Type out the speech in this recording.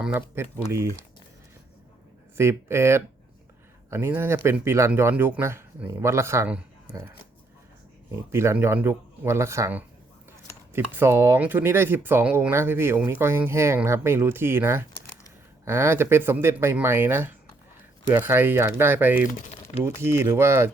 นะเพชรบุรี11อันนี้น่าจะเป็นปีรันย้อนยุคนะนี่วัดระฆัง นี่ปีรันย้อนยุควัดระฆัง12ชุดนี้ได้12องค์นะพี่ๆองค์นี้ก็แห้งๆนะครับ ไม่รู้ที่นะ จะเป็นสมเด็จใหม่ๆนะ เผื่อใครอยากได้ไปรู้ที่หรือว่า